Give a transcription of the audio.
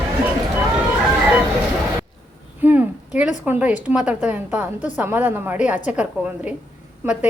ಕೇಳಿಸ್ಕೊಂಡ್ರೆ ಎಷ್ಟು ಮಾತಾಡ್ತಾನೆ ಅಂತ ಅಂತೂ ಸಮಾಧಾನ ಮಾಡಿ ಆಚೆ ಕರ್ಕೊಬಂದ್ರಿ. ಮತ್ತು.